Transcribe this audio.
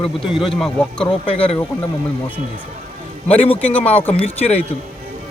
ప్రభుత్వం ఈరోజు మాకు ఒక్క రూపాయి గారు ఇవ్వకుండా మమ్మల్ని మోసం చేశారు. మరీ ముఖ్యంగా మా యొక్క మిర్చి రైతులు.